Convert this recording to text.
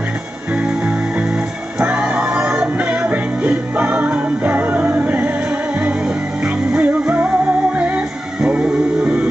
Proud Mary, keep on burning. And we're rolling.